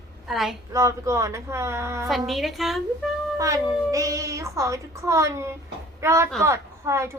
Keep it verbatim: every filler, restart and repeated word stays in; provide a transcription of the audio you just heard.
อะไร รอไปก่อนนะคะ ฝันดีนะคะบ๊ายบาย ฝันดีขอให้ทุกคนรอดปลอดภัย